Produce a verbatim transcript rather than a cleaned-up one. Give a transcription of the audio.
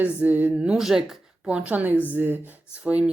Z nóżek połączonych z swoimi.